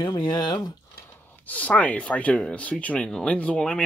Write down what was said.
Here we have Sci Fighters featuring Lenzo.